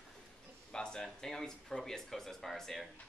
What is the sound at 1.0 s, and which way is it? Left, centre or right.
Speech, centre.